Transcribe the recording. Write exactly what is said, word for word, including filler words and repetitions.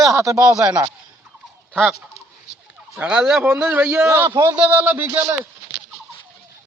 হাতে পাওয়া যায় না। থাক। টাকা দিয়ে ফোন this ভাইয়া। ফোন দেবে বিকেলে।